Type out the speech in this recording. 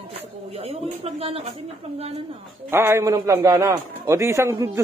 Kuya, ayoko yung planggana kasi may planggana na ako. Ah, ayaw mo ng planggana. O di isang.